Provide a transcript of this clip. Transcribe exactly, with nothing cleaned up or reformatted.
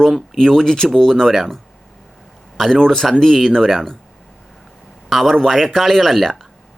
യോജിച്ചു പോകുന്നവരാണ്, അതിനോട് സന്ധി ചെയ്യുന്നവരാണ്. അവർ വഴക്കാളികളല്ല.